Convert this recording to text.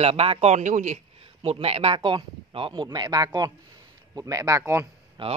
Là ba con chứ không chị, một mẹ ba con. Đó, một mẹ ba con, một mẹ ba con. Đó.